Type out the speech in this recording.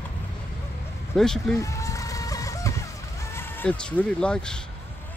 Basically, it really likes.